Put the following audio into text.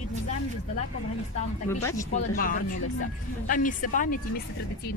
Рідну землю з далекого Афганістану так більше Ви бачите? ніколи не повернулися. Там місце пам'яті, місце традиційного.